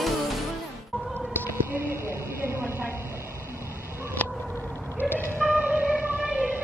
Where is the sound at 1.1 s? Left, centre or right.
Right.